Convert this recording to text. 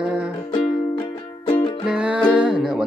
Na, na.